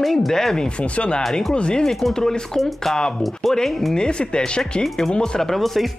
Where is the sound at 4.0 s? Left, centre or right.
Left.